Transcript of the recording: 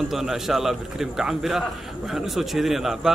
Doonaa insha Allah bilkariim gacan bir ah. Waxaan usoo jeedinaynaa.